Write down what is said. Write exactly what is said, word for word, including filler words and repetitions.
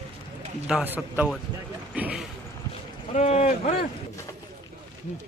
दहा सत्तावन्न. अरे अरे.